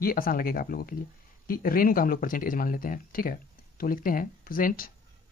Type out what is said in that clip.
ये आसान लगेगा आप लोगों के लिए कि रेनू का हम लोग प्रेजेंट एज मान लेते हैं, ठीक है। तो लिखते हैं प्रेजेंट।